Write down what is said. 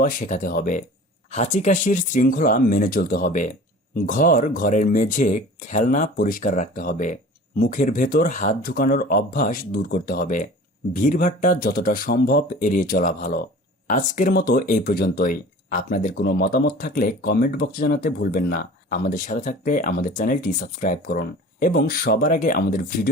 শেখাতে হবে। হাঁচি কাশির শৃঙ্খলা মেনে চলতে হবে। ঘরের মেঝে, খেলনা পরিষ্কার রাখতে হবে। মুখের ভেতর হাত ঢুকানোর অভ্যাস দূর করতে হবে। ভিড়ভাট্টা যতটা সম্ভব এড়িয়ে চলা ভালো। আজকের মতো এই পর্যন্তই। আপনাদের কোনো মতামত থাকলে কমেন্ট বক্সে জানাতে ভুলবেন না। আমাদের সাথে থাকতে আমাদের চ্যানেলটি সাবস্ক্রাইব করুন এবং সবার আগে আমাদের ভিডিও।